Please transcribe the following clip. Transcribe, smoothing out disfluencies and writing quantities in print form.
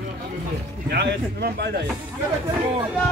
Ja, jetzt immer ein Ball da jetzt.